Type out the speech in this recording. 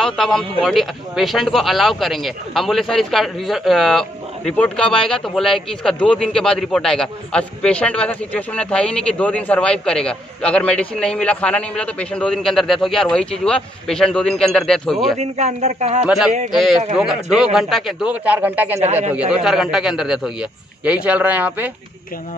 तब हम body patient को अलाउ करेंगे। हम बोले सर इसका रिपोर्ट कब आएगा, तो बोला है कि इसका 2 दिन के बाद रिपोर्ट आएगा। और पेशेंट वैसा सिचुएशन में था ही नहीं कि 2 दिन सर्वाइव करेगा। अगर मेडिसिन नहीं मिला, खाना नहीं मिला तो पेशेंट 2 दिन के अंदर डेथ हो गया। और वही चीज़ हुआ, पेशेंट 2 दिन के अंदर डेथ हो गया। 2 दिन के अंदर कहा, मतलब 2 घंटा के, 2-4 घंटा के अंदर डेथ हो गया, 2-4 घंटा के अंदर डेथ हो गया। यही चल रहा है यहाँ पे।